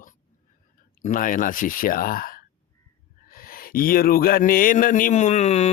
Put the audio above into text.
నాయనా శిష్య, ఎరుగనేనని.